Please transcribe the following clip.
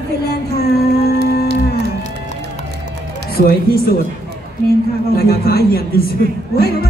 ฟินแลนด์ค่ะ สวยที่สุด แมนค่ะ และก็ขาเหี่ยมที่สุด เว้ย.